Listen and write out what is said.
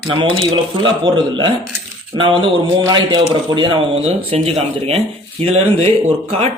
நம்ம வந்து இவ்வளோ ஃபுல்லாக போடுறதில்ல. நான் வந்து ஒரு 3 நாளைக்கு தேவைப்படுற பொடி தான் நான் வந்து செஞ்சு காமிச்சிருக்கேன். இதிலிருந்து ஒரு 1/4.